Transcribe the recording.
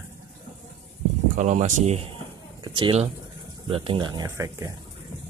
Kalau masih kecil berarti nggak ngefek ya.